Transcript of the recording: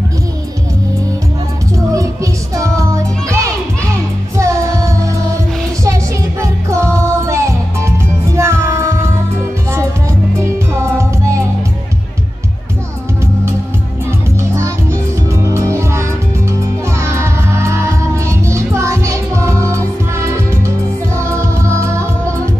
Imat ću i pištolj, bang, bang, crni šešir brkove, znate za trikove. Radila mi svuda, da me niko ne pozna, s tobom.